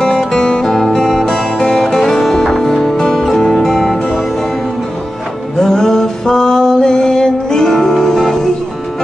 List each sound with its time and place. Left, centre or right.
0.0 s music: centre
5.6 s music: centre